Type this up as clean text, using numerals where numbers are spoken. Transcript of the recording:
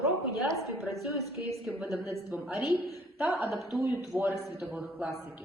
Року я співпрацюю з київським видавництвом «Арій» та адаптую твори світових класиків.